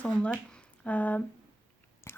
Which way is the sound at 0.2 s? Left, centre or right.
Left.